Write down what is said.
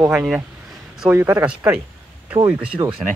後輩にね、そういう方がしっかり教育指導してね。